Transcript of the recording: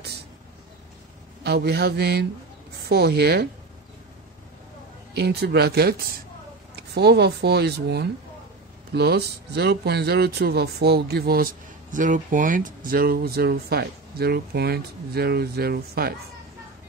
I'll be having 4 here into brackets. 4 over 4 is 1 plus 0.02 over 4 will give us 0.005, 0.005.